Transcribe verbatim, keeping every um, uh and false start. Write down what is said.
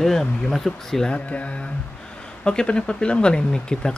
Yuk masuk, silakan. Oke, penikmat film, kali ini kita